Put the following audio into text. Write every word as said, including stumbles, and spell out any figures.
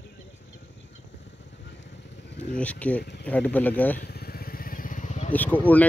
ये इसके हेड पे लगा है। इसको उड़ने।